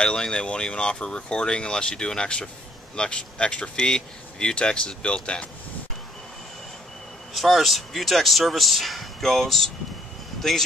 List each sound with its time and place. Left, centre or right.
0.0 s speech: centre
7.3 s speech: centre